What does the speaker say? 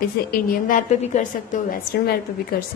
इसे Indian wear पे भी कर सकते हो, वेस्टर्न वेयर पे भी कर सकते हो।